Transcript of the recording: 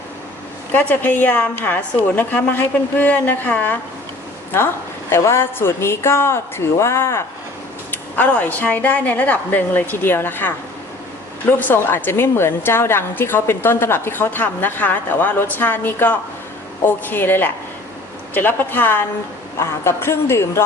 ก็จะพยายามหาสูตรนะคะมาให้เพื่อนๆนะคะ เนาะแต่ว่าสูตรนี้ก็ถือว่า อร่อยใช้ได้ในระดับหนึ่งเลยทีเดียวละค่ะ รูปทรงอาจจะไม่เหมือนเจ้าดังที่เขาเป็นต้นตำรับที่เขาทำนะคะ แต่ว่ารสชาตินี่ก็ โอเคเลยแหละ จะรับประทาน กับเครื่องดื่ม